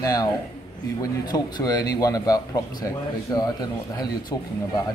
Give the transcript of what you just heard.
Now, when you talk to anyone about PropTech, they go, I don't know what the hell you're talking about. I